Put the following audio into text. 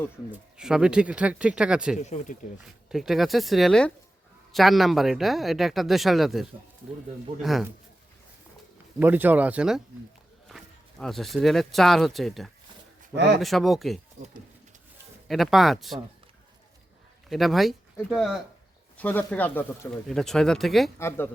খুব সুন্দর। সবই ঠিকঠাক ঠিকঠাক আছে। সবই ঠিকঠাক আছে। ঠিকঠাক আছে। সিরিয়ালের 4 নাম্বার এটা। এটা একটা দেশাল জাতের। গরু দেন, বডি। হ্যাঁ, বডি চওড়া আছে না? আচ্ছা, সিরিয়ালের 4 হচ্ছে এটা। মোটামুটি সব ওকে। ওকে। এটা 5। 5। এটা ভাই? এটা 6 দাঁত থেকে 8 দাঁত হচ্ছে ভাই। এটা 6 দাঁত থেকে 8 দাঁত।